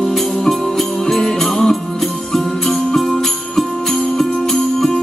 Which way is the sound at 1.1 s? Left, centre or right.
Centre.